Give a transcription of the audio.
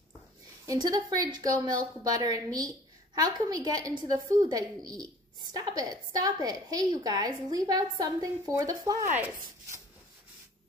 Into the fridge go milk, butter, and meat. How can we get into the food that you eat? Stop it, stop it. Hey, you guys, leave out something for the flies.